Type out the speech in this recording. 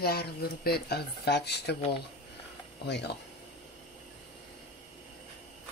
Add a little bit of vegetable oil.